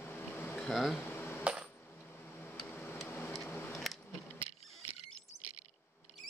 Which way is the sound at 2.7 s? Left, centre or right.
Left.